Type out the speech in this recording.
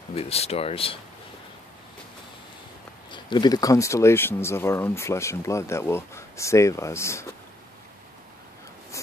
It'll be the stars. It'll be the constellations of our own flesh and blood that will save us.